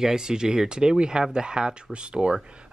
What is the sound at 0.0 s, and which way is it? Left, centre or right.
Speech, centre.